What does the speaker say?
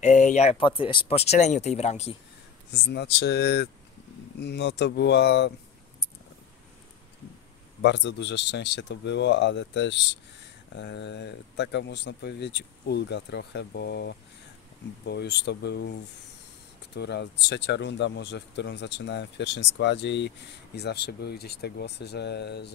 Po strzeleniu tej bramki? Znaczy, no to była bardzo duże szczęście to było, ale też taka, można powiedzieć, ulga trochę, bo już to był która trzecia runda może, w którą zaczynałem w pierwszym składzie i zawsze były gdzieś te głosy, że